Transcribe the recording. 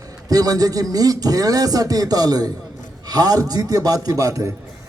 ती म्हणजे की मी खेळण्यासाठी इथं आलोय. हार जीत ये बाद की बात है.